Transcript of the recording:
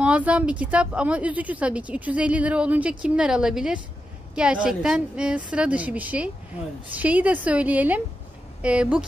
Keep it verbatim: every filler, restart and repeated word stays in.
Muazzam bir kitap ama üzücü tabii ki. üç yüz elli lira olunca kimler alabilir? Gerçekten e, sıra dışı bir şey. Maalesef. Şeyi de söyleyelim. E, bu